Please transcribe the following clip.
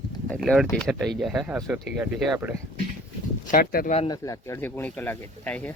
એટલે અડધી છટાઈ જાય. આ ચોથી ગાડી છે આપણે. છાંટતા તો વાર નથી લાગતી, અડધી પૂણી કલાક જ થાય છે.